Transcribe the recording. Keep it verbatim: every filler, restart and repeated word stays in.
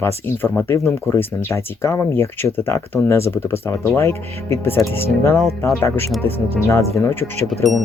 Вас інформативним, корисним та цікавим. Якщо це так, то не забудьте поставити лайк, підписатися на канал та також натиснути на дзвіночок, щоб отримати.